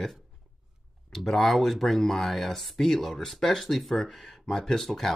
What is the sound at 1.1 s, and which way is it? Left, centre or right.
Speech, centre.